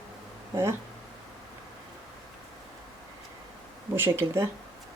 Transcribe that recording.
Ve bu şekilde.